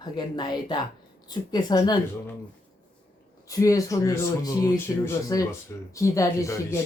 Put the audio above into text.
하겠나이다. 주께서는 주의 손으로 지으신 것을 기다리시겠나이다.